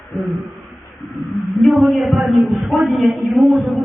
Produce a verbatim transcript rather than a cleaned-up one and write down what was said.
В нього є певні ушкодження, і йому може бути.